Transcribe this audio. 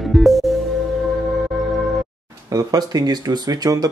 Now the first thing is to switch on the